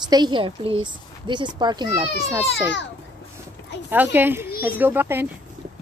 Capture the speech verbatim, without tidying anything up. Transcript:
Stay here, please. This is parking lot. It's not safe. Okay, let's go back in.